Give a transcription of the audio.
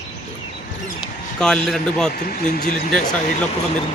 കാലിൻ്റെ രണ്ട് ഭാഗത്തും നെഞ്ചിലിൻ്റെ സൈഡിലൊക്കെ വന്നിരുന്നു.